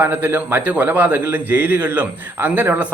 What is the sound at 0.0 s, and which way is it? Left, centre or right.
A man's voice, right.